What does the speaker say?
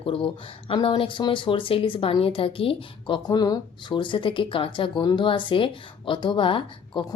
করব। আমরা অনেক সময় সর্ষে ইলিশ বানিয়ে থাকি, কখনো সর্ষে থেকে কাঁচা গন্ধ আসে অথবা কখনো।